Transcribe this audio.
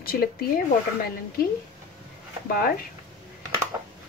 अच्छी लगती है वाटरमेलन की बार।